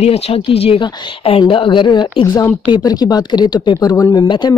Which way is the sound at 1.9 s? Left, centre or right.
Left.